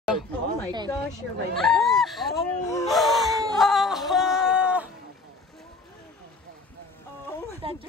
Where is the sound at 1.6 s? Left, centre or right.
Centre.